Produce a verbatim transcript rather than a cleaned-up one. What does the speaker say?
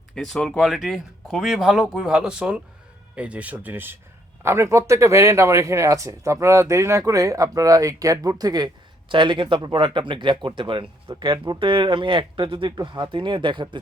এই soul quality খুবই ভালো, খুবই ভালো সোল। এই যে সব জিনিস আপনি প্রত্যেকটা ভ্যারিয়েন্ট আমার এখানে আছে। তো আপনারা দেরি না করে আপনারা এই ক্যাটবুট থেকে চাইলে কিন্তু আপনার প্রোডাক্ট আপনি গ্র্যাব করতে পারেন। তো ক্যাটবুটের আমি একটা যদি একটু হাতে নিয়ে দেখাতে।